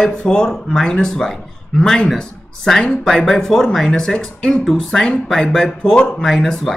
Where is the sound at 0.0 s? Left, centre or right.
Centre.